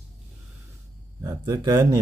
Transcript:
Nyatakan.